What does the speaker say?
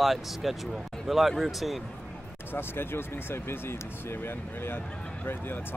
Like schedule. We like routine. So our schedule's been so busy this year, we hadn't really had a great deal of time.